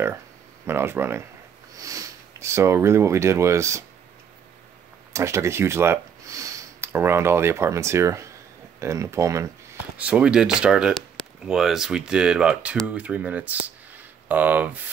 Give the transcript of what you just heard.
There when I was running. So really what we did was I just took a huge lap around all the apartments here in Pullman. So what we did to start it was we did about 2-3 minutes of